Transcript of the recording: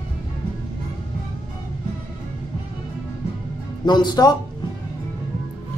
Non-stop.